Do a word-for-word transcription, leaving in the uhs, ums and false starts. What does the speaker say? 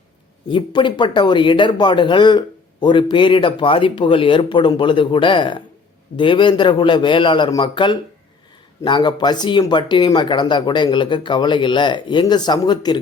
இப்படிப்பட்ட ஒரு இடர்பாடுகள், ஒரு பேரிட பாதிப்புகள் ஏற்படும் பொழுது கூட தேவேந்திரகுல வேளாளர் மக்கள் நாங்கள் பசியும் பட்டினியுமாக கிடந்தால் கூட எங்களுக்கு கவலை இல்லை. எங்கள் சமூகத்திற்கு.